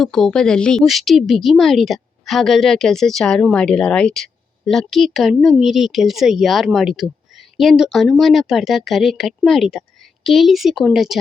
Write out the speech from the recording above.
ಕೋಪದಲ್ಲಿ ಮುಷ್ಟಿ ಬಿಗಿ ಮಾಡಿದ. ಹಾಗಾದ್ರೆ ಆ ಕೆಲಸ ಚಾರು ಮಾಡಿಲ್ಲ, ರೈಟ್? ಲಕ್ಕಿ ಕಣ್ಣು ಮೀರಿ ಕೆಲಸ ಯಾರು ಮಾಡಿದ್ದು ಎಂದು ಅನುಮಾನ ಪಡ್ತಾ ಕರೆ ಕಟ್ ಮಾಡಿದ. ಕೇಳಿಸಿಕೊಂಡ.